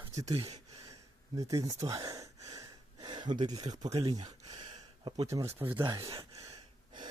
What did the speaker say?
В дітей дитинство у декількох поколіннях, а потім розповідають.